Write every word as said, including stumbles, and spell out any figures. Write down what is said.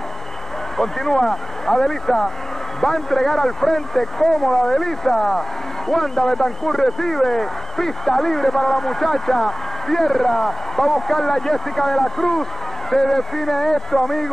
Continúa Adelisa, va a entregar al frente, cómoda Adelisa. Wanda Betancourt recibe, pista libre para la muchacha, cierra, va a buscar la Jessica de la Cruz. Se define esto, amigos.